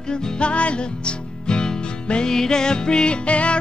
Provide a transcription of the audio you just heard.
Pilot made every